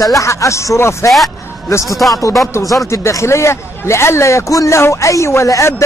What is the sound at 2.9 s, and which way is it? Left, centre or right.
A man's voice, left.